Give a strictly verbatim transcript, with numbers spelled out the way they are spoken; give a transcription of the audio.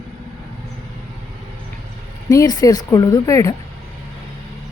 ನೀರು ಸೇರಿಸ್ಕೊಳ್ಳೋದು ಬೇಡ.